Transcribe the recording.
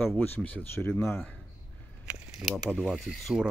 80, ширина 2 по 20, 40.